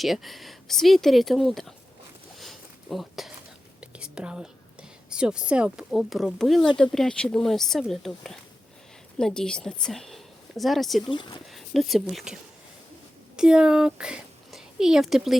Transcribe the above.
Ще в світері, тому да. От, такі справи. Все обробила добряче, думаю, все буде добре. Надіюсь на це. Зараз іду до цибульки. Так, і я в теплиці.